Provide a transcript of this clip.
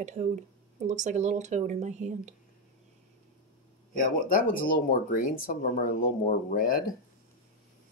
A toad. It looks like a little toad in my hand. Yeah, well, that one's a little more green. Some of them are a little more red.